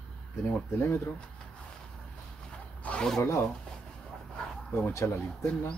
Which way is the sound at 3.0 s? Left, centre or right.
Centre.